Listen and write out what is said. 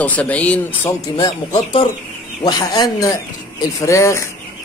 75 سم ماء مقطر، وحقنا الفراخ.